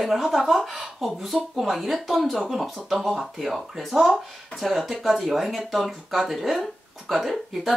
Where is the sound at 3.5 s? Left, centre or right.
Centre.